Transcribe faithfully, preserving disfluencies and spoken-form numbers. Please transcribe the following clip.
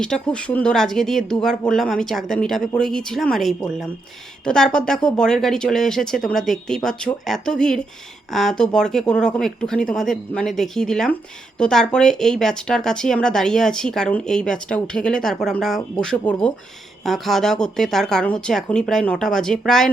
জিনিসটা খুব সুন্দর, আজকে দিয়ে দুবার পরলাম। আমি চাকদা মিটাপে পরে গিয়েছিলাম আর এই পরলাম। তো তারপর দেখো বরের গাড়ি চলে এসেছে, তোমরা দেখতেই পাচ্ছ এত ভিড়। তো বরকে কোনো রকম একটুখানি তোমাদের মানে দেখিয়ে দিলাম। তো তারপরে এই ব্যাচটার কাছেই আমরা দাঁড়িয়ে আছি, কারণ এই ব্যাচটা উঠে গেলে তারপর আমরা বসে পড়বো খাওয়া দাওয়া করতে। তার কারণ হচ্ছে এখনই প্রায় নটা বাজে, প্রায়।